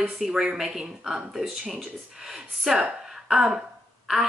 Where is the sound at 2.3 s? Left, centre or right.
Centre.